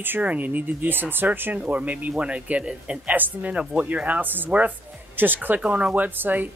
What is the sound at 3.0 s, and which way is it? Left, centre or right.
Speech, right.